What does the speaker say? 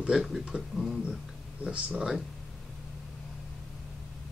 Bit we put on the left side.